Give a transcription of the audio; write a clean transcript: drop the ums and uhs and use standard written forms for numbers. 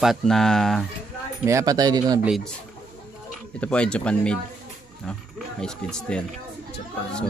May apat tayo dito na blades. Ito po ay Japan made, no? High speed steel. So